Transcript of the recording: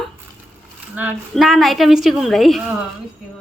না না, এটা মিষ্টি কুমড়াই। ও, মিষ্টি।